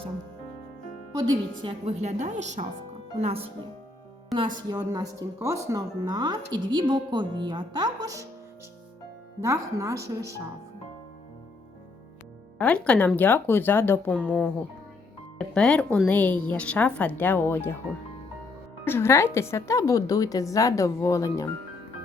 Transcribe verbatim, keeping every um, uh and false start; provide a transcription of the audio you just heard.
Подивіться, як виглядає шафка. У нас є. У нас є одна стінка основна і дві бокові, а також дах нашої шафи. Лялька нам дякує за допомогу. Тепер у неї є шафа для одягу. Тож грайтеся та будуйте з задоволенням.